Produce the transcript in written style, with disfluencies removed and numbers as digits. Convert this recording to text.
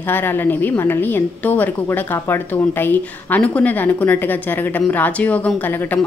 పరిహారాలు అనేవి మనల్ని ఎంతో వరకు కూడా కాపాడుతూ ఉంటాయి. అనుకున్నది అనుకున్నట్టుగా జరగటం, రాజయోగం కలగటం.